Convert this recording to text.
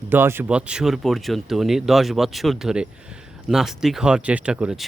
10 বৎসর পর্যন্ত উনি 10 বৎসর ধরে নাস্তিক হওয়ার চেষ্টা করেছেন।